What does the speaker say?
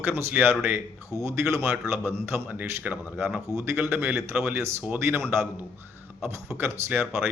മുസ്ലിയാരുടെ ഹൂതികളുമായിട്ടുള്ള ബന്ധം അന്വേഷിക്കണമെന്നാണ്. കാരണം ഹൂതികളുടെ മേൽ ഇത്ര വലിയ സ്വാധീനമുണ്ടാകുന്നു. അബൂബക്കർ മുസ്ലിയാർ.